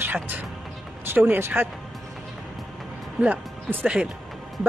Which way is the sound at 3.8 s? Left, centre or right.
Centre.